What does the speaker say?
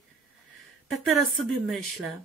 Tak teraz sobie myślę.